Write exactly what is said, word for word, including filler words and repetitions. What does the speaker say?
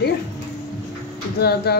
ज़्यादा।